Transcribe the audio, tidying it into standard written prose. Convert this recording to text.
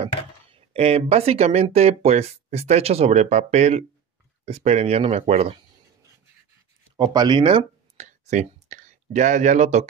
Básicamente, pues, está hecho sobre papel. Esperen, ya no me acuerdo. Opalina. Sí, ya lo toqué.